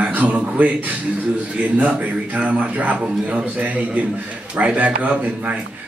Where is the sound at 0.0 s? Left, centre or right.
Right.